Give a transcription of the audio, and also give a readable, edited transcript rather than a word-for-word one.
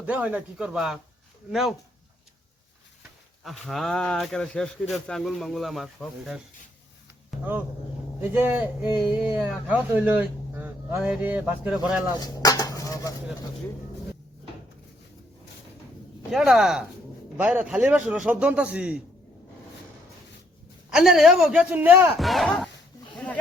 দে হয় না, কি করবা, নেও। আহা, কেন শেষ করে যাচ্ছে আঙ্গুল মাঙ্গুল আমার সব শেষ। ও, এই যে এই খাওয়া তো হইলই। হ্যাঁ। মানে এটি বাস করে ভরাইলাম। হ্যাঁ, বাস করে যাচ্ছি। কেডা বাইরে থালি বাসন শব্দ আনতাছি। আনে রে, এবো গেছুন না।